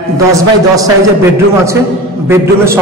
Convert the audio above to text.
10 by 10 সাইজের bedroom আছে। বেডরুমে।